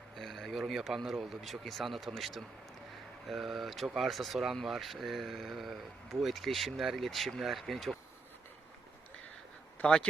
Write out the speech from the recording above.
Yorum yapanlar oldu. Birçok insanla tanıştım. Çok arsa soran var. Bu etkileşimler, iletişimler beni çok takip.